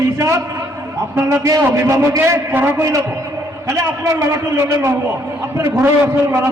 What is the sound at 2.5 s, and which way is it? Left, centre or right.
A man's voice, right.